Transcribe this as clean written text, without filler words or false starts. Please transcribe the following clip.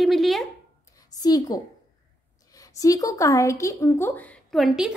मिली है? सी को। सी को कहा है कि उनको 20।